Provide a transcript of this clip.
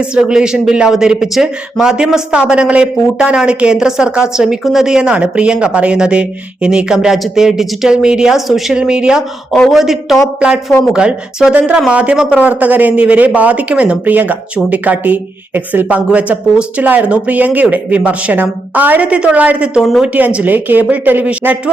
Regulation bill അവതരിപ്പിച്ച് മാധ്യമ സ്ഥാപനങ്ങളെ പൂട്ടാനാണ് കേന്ദ്ര സർക്കാർ ശ്രമിക്കുന്നത് എന്നാണ് പ്രിയങ്ക പറയുന്നത്. ഈ നീക്കം രാജ്യത്തെ digital media, social media, over the top പ്ലാറ്റ്ഫോമുകൾ, സ്വതന്ത്ര മാധ്യമ പ്രവർത്തകർ എന്നിവരെ ബാധിക്കുമെന്നും പ്രിയങ്ക ചൂണ്ടിക്കാട്ടി. എക്സിൽ പങ്കുവച്ച പോസ്റ്റിലായിരുന്നു പ്രിയങ്കയുടെ വിമർശനം. 1995-ലെ cable television network.